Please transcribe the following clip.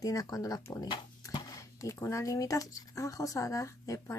Cuando las pone. Y con la limita rosada es para